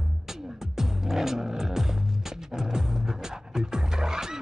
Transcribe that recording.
(no speech)